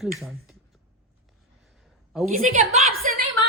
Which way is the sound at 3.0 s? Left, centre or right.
Right.